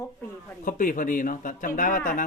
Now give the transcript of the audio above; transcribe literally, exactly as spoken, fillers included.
ครบปีพอดี ครบปีพอดีเนาะแต่จำได้ว่าตอนนั้น